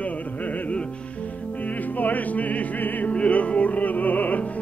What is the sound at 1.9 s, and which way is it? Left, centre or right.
Music, left.